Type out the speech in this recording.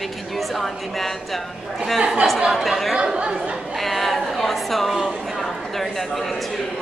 We can use on-demand Demandforce a lot better, and also, you know, learn that we need to